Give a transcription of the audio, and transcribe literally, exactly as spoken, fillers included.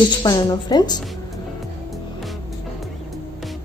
Stitch பண்ணணும் friends.